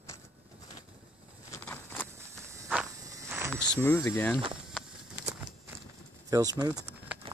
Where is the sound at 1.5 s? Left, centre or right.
Centre.